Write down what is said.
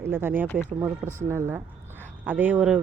இல்லை தனியாக பேசும்போது பிரச்சனை இல்லை. அதே ஒரு.